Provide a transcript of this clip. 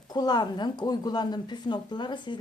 Kullandığım, uygulandığım püf noktaları.